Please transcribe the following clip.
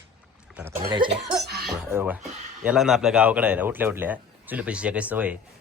तर आता निघायचे. अरे वा. याला ना आपल्या गावाकडे आहे ना, उठल्या उठल्या चुलीपाशी काही सवय आहे.